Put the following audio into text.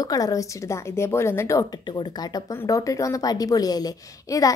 Colour വെച്ചിട്ട് ഇതാ ഇതേപോലെ ഒന്ന് ഡോട്ടിട്ട് കൊടുക്കാം കേട്ടോ. അപ്പം ഡോട്ടിട്ട് വന്നപ്പോൾ അടിപൊളിയായില്ലേ. ഇനി ഇതാ.